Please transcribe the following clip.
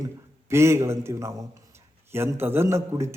ಪೇಯಗಳಂತೀವಿ ನಾವು, ಎಂಥದನ್ನು ಕುಡಿತೀವಿ.